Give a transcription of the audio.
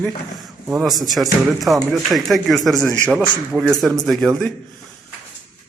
Onları nasıl çerçeveleri tamamıyla tek tek göstereceğiz inşallah. Şimdi polyesterimiz de geldi.